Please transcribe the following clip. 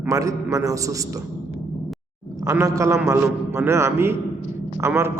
মারিদ মানে অসুস্থ। আনা কালাম মালুম মানে আমি আমার।